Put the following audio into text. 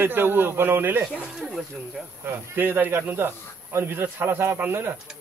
त्यो ऊ बनाउनेले त्यो यतारी काट्नुहुन्छ अनि भित्र छाला छाला तान्दैन।